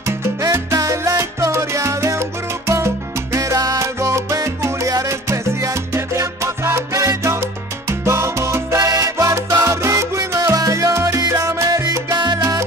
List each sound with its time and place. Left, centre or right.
0.5 s salsa music: right
3.3 s salsa music: right
8.0 s salsa music: right
8.7 s salsa music: right
11.1 s music: right